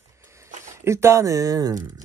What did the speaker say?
일단은.